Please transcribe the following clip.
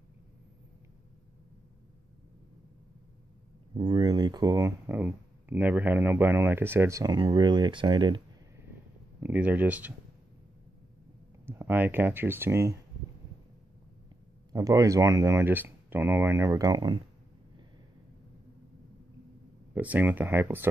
Really cool. I've never had an albino, like I said, so I'm really excited. These are just eye catchers to me. I've always wanted them, I just don't know why I never got one. But same with the Hypostop.